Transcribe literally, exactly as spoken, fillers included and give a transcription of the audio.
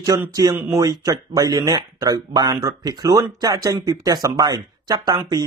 ជនជាងមួយចុចបីលាននាក់ត្រូវបានរត់ភៀសខ្លួនចាកចេញពីផ្ទះសម្បែងចាប់តាំងពី